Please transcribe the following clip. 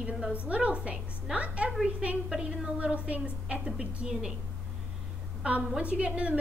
Even those little things. Not everything, but even the little things at the beginning. Once you get into the